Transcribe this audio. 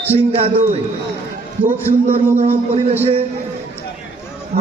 সিঙ্গা 2। খুব সুন্দর মনোরম পরিবেশে।